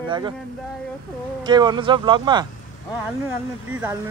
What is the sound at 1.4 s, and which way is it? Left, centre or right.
Speech, centre.